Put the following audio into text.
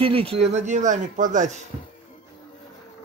Усилителя на динамик подать.